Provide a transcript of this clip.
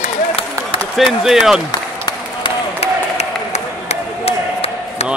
Tin Zion.